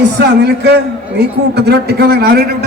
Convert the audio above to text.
നിനക്ക് നീ കൂട്ടത്തിൽ ഒട്ടിക്കാൻ അവരുടെ.